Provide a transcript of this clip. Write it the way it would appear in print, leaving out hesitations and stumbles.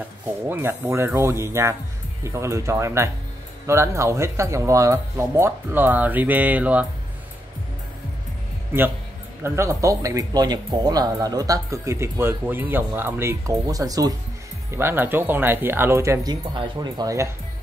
Nhạc cổ, nhạc bolero nhẹ nhàng thì có cái lựa chọn em này. Nó đánh hầu hết các dòng loa, loa Boss, loa Ribe, loa Nhật, đánh rất là tốt, đặc biệt loa Nhật cổ là đối tác cực kỳ tuyệt vời của những dòng âm ly cổ của Sansui. Thì bác nào chốt con này thì alo cho em Chiến có hai số điện thoại này nha.